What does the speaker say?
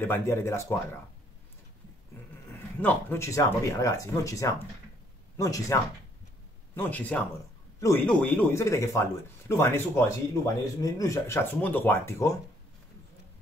Le bandiere della squadra. No, non ci siamo, via ragazzi, non ci siamo. Non ci siamo. Non ci siamo. Lui, sapete che fa lui? Lui va nei suoi cosi, lui c'ha il suo mondo quantico.